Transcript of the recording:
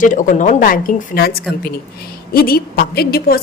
ఒక non banking finance company. ఇది public deposit.